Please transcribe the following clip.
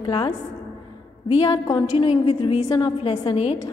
Class. We are continuing with revision of lesson 8.